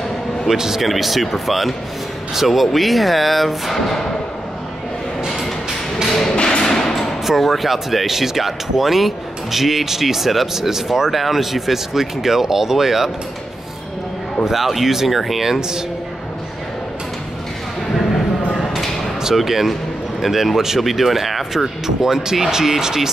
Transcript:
Which is gonna be super fun. So what we have for a workout today, she's got 20 GHD sit-ups, as far down as you physically can go, all the way up, without using her hands. So again, and then what she'll be doing after 20 GHD